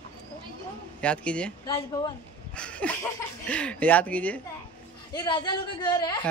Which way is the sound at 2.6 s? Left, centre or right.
Centre.